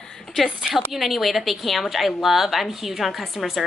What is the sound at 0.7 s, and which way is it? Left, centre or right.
A woman's voice, centre.